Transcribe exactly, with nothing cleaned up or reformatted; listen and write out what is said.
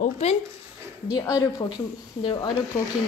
Open the other Pokemon, the other Pokemon.